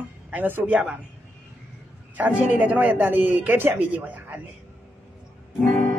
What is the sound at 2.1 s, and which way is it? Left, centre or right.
A man's voice, right.